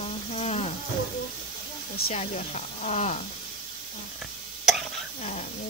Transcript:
哈，一下就好啊。啊。